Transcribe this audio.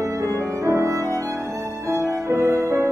(no speech)